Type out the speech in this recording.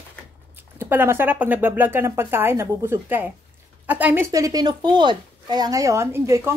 Ito pala masarap pag nagbablog ka ng pagkain, nabubusog ka eh. At I miss Filipino food. Kaya ngayon, enjoy ko.